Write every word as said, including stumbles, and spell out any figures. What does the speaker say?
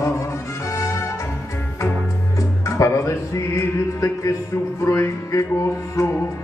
Para decirte que sufro y que gozo.